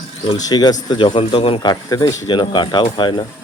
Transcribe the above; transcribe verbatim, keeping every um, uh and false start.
তুলসী গাছ তো যখন তখন কাটতে নেই, সেজন্য কাটাও হয় না।